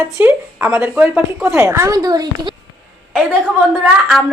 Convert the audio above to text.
আমাদের কোয়েল পাখি কোথায় আছে। আমি ধরি। এই দেখো বন্ধুরা, আমরা।